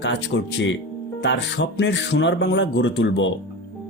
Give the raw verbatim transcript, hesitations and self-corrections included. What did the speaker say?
কাজ করছি। তার স্বপ্নের সোনার বাংলা গড়ে তুলব।